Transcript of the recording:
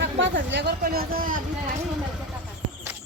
পাঁচ হাজার।